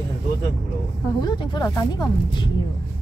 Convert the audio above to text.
很多政府樓。係好多政府樓，但呢個唔似喎。